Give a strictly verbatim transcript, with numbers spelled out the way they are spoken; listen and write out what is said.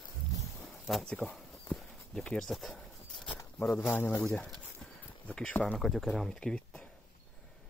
Látszik a gyökérzet maradványa, meg ugye ez a kis fának a gyökere, amit kivitt.